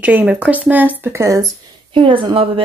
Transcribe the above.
Dream of Christmas, because who doesn't love a bit